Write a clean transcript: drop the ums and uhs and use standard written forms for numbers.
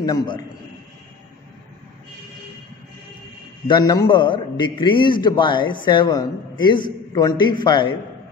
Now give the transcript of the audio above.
Number. The number decreased by 7 is 25.